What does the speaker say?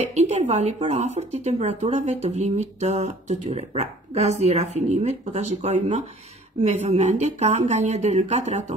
Intervali i përafërt i temperaturave të vlimit të tyre. Pra, gazi i rafinimit, po ta shikojmë me vëmendje, ka nga 1 deri në 4 atome.